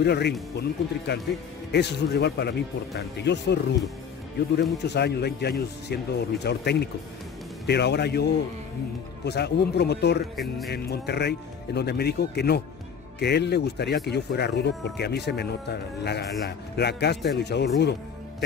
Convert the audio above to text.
Al ring con un contrincante, ese es un rival para mí importante. Yo soy rudo. Yo duré muchos años, 20 años siendo luchador técnico. Pero ahora yo, pues hubo un promotor en Monterrey en donde me dijo que no, que él le gustaría que yo fuera rudo porque a mí se me nota la casta de luchador rudo.